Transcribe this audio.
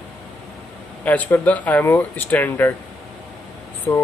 as per the IMO standard. So